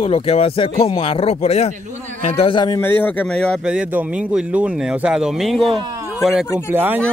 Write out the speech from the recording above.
Lo que va a ser como arroz por allá. Entonces a mí me dijo que me iba a pedir domingo y lunes. O sea, domingo por el cumpleaños.